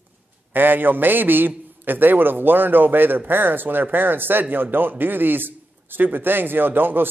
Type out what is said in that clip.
And, maybe if they would have learned to obey their parents, when their parents said, don't do these stupid things, don't go